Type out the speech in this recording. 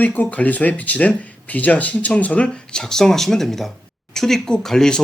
출입국 관리소에 비치된 비자 신청서를 작성하시면 됩니다. 출입국 관리소.